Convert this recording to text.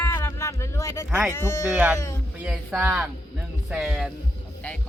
ร่ำๆ รวยๆ เด้อ ให้ทุกเดือน ไปยายสร้าง 100,000 ขอบใจ ข